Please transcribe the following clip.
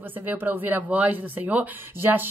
Você veio para ouvir a voz do Senhor? Já.